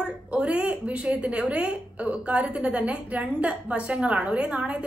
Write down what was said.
ഒരേ വിഷയത്തിന്റെ, ഒരേ കാര്യത്തിന്റെ തന്നെ രണ്ട് വശങ്ങളാണ്, ഒരേ നാണയത്തിന്റെ.